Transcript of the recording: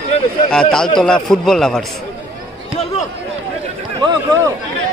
Taltala football lovers.